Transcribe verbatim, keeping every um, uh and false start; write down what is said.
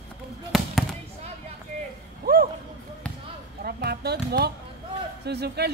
Uh. Ora patut, Mbok. Susuke.